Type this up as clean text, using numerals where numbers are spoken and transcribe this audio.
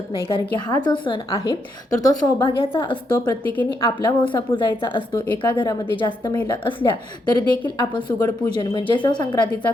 नाही, कारण की हा जो सण आहे तर तो सौभाग्याचा असतो. प्रत्येकाने आपला वौसा पूजायचा असतो. एका घरामध्ये जास्त महिला असल्या तरी देखील आपण सुगड पूजन म्हणजे संक्रांतीचा.